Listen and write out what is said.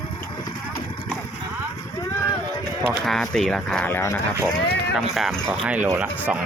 พ่อค้าตีราคาแล้วนะครับผมกำกามก็ให้โลละ